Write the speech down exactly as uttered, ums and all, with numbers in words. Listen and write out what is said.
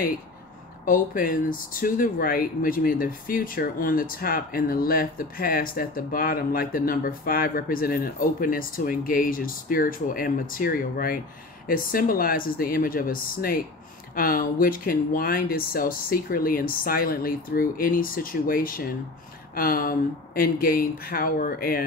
Opens to the right, which means the future on the top, and the left, the past at the bottom, like the number five representing an openness to engage in spiritual and material, right? It symbolizes the image of a snake, uh, which can wind itself secretly and silently through any situation, um, and gain power and